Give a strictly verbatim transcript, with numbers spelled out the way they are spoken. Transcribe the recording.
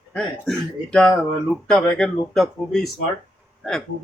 হ্যাঁ, এটা লুকটা, ব্যাগের লুকটা খুবই স্মার্ট। হ্যাঁ, খুবই।